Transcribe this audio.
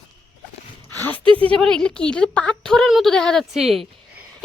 হাসতেছিস আবার, এগুলো কি? এটা তো পাথরের মতো দেখা যাচ্ছে।